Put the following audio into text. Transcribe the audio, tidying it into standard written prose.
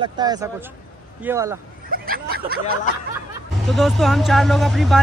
लगता है ऐसा कुछ, ये वाला। तो दोस्तों हम चार लोग अपनी।